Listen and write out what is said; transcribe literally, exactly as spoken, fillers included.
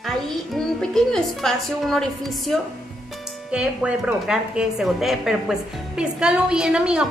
Hay un pequeño espacio, un orificio que puede provocar que se gotee, pero pues péscalo bien, amiga.